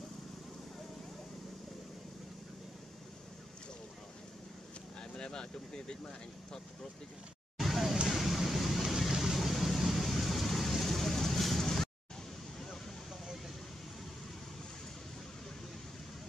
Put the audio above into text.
ចូលមកហើយម្នាក់មកជុំគ្នាតិចមកអញថតគ្រប់តិច។